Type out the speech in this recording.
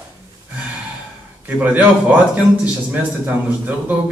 Kai pradėjau fotkint, iš esmės tai ten uždirbdavau.